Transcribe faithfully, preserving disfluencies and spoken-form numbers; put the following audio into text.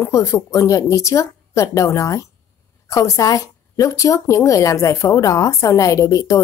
Khôi phục ôn nhuận như trước, gật đầu nói. Không sai, lúc trước những người làm giải phẫu đó sau này đều bị tôi.